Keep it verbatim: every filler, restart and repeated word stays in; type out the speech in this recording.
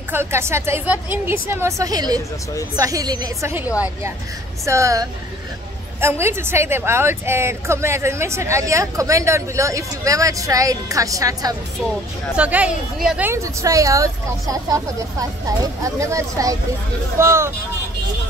Called kashata. Is that English name or Swahili? Swahili. Swahili, Swahili word, yeah. So I'm going to try them out and comment. As I mentioned earlier, comment down below if you've ever tried kashata before. So guys, we are going to try out kashata for the first time. I've never tried this before.